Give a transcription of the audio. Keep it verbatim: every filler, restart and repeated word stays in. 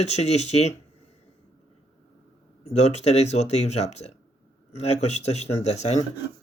trzy trzydzieści do czterech złotych w Żabce. No jakoś coś w ten deseń.